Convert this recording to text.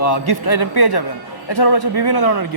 Gift item পেয়ে যাবেন। এছাড়াও রয়েছে বিভিন্ন ধরনের।